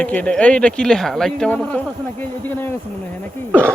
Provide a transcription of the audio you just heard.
এইটা কি লেখা? লাইটটা মারো তো। এদিকে নেমে গেছে মনে হয় নাকি?